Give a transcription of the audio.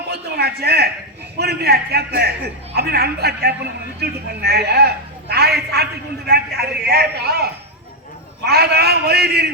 மூத்தவனாச்சே, பொறுமையா கேட்ப அப்படின்னு அன்பா கேட்பேன்னு உன்னை விட்டுவிட்டு பண்ண. தாயை சாட்டி கொண்டு வேட்டையாடுறியே. மாதா வயிறு.